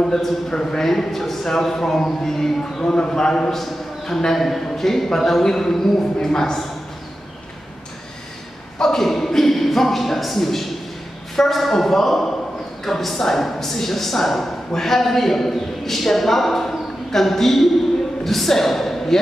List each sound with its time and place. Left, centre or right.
0.6 s a man's voice: centre
8.7 s a sound: centre
11.3 s speech: centre